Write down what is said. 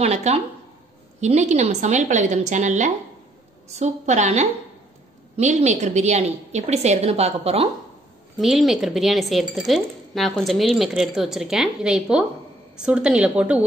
வணக்கம். இன்றைக்கி நம்ம சமையல் பலவிதம் சேனலில் சூப்பரான மீல் மேக்கர் பிரியாணி எப்படி செய்கிறதுன்னு பார்க்க போகிறோம். மீல் மேக்கர் பிரியாணி செய்கிறதுக்கு நான் கொஞ்சம் மீல் மேக்கர் எடுத்து வச்சுருக்கேன். இதை இப்போது சுடு தண்ணியில் போட்டு